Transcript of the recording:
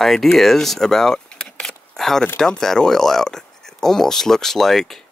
Ideas about how to dump that oil out. It almost looks like